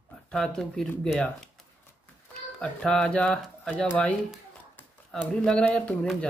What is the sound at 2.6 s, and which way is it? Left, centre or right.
Speech, centre.